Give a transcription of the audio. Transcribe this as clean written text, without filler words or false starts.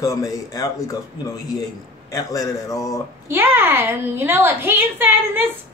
Become a athlete because, you know, he ain't athletic at all. Yeah, and you know what Peyton said in this?